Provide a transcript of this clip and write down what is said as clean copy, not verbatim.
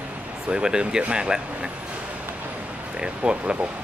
สวยกว่าเดิมเยอะมากแล้วนะ แต่พวกระบบ